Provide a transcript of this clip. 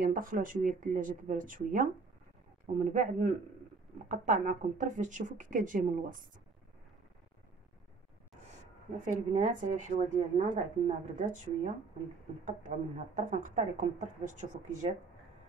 ندخلوها شوية الثلاجة تبرد شوية، ومن بعد نقطع معكم الطرف باش تشوفوا كي كتجي من الوسط. صافي البنات، هي الحلوة ديالنا بعد ما بردات شوية نقطعوا منها الطرف. نقطع لكم الطرف باش تشوفوا كي جات.